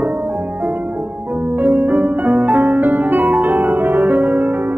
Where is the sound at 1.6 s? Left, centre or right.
Right.